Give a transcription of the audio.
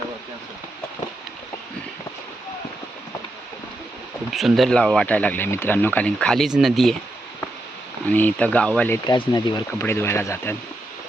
खूप सुंदर वाटायला लागले मित्रांनो, कारण खालीच नदी आहे आणि इथं गाववाले त्याच नदीवर कपडे धुवायला जातात.